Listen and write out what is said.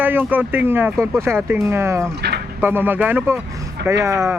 Tayong kaunting po sa ating pamamaga, ano po. Kaya.